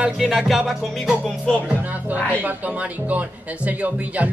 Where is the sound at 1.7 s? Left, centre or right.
Centre.